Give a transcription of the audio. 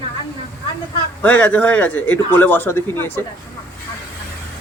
হয়ে গেছে, হয়ে গেছে, একটু কোলে বসা দেখি নিয়েছে।